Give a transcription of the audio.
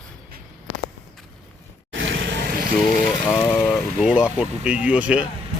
જો આ રોડ આખો તૂટી ગયો છે.